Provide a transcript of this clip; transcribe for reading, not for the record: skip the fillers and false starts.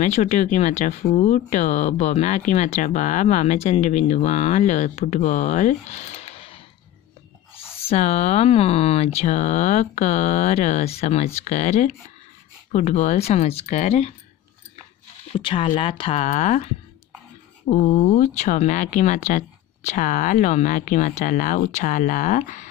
में छोटे उ की मात्रा फू, ट, ब में आ की मात्रा बा, बा में चंद्रबिंदु बा, ल फुटबॉल। स म झ कर समझकर, फुटबॉल समझकर उछाला था। उ छ में आ की मात्रा छा, ल में आ की मात्रा ला, उछाला।